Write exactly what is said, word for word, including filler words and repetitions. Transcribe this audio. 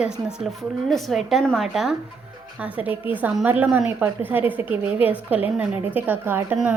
చేస్తుంది అసలు full sweat అనమాట. అసలు ఈ సమ్మర్లో మనం ఈ పట్టు శారీస్కి ఇవేవి వేసుకోలేము. నన్ను అడిగితే కాటన్.